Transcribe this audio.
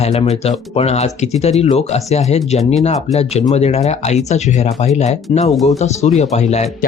पाहायला मिळतं. पण आज कितीतरी लोक असे आहेत ज्यांनी ना आपल्या जन्म देणाऱ्या आईचा चेहरा पाहिलाय ना उगवता सूर्य पाहिलाय.